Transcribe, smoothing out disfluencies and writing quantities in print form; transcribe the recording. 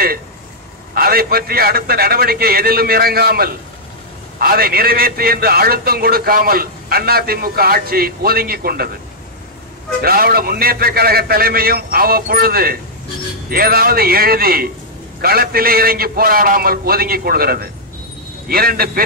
அதை பற்றி அடுத்த நடவடிக்கை எதிலும் இறங்காமல், அதை நிறைவேற்று என்று அழுத்தம் கொடுக்காமல் அதிமுக ஆட்சி ஒதுங்கிக் கொண்டது. திராவிட முன்னேற்ற கழக தலைமையும் அவ்வப்பொழுது ஏதாவது எழுதி களத்திலே இறங்கி போராடாமல் ஒதுங்கிக் கொள்கிறது. இரண்டு.